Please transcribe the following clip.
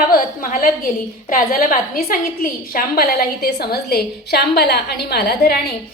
धावत महालात गेली. राजाला बातमी सांगितली. श्यामबालालाही ते समजले. श्यामबाला आणि मालाधराने.